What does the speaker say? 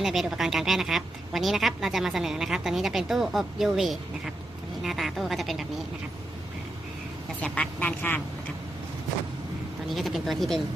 ในเบสอุปกรณ์การแพทย์นะครับ วันนี้นะครับเราจะมาเสนอนะครับ ตัวนี้จะเป็นตู้อบ UV นะครับตัวนี้หน้าตาตู้ก็จะเป็นแบบนี้นะครับ จะเสียบปลั๊กด้านข้างนะครับ ตัวนี้ก็จะเป็นตัวที่ดึง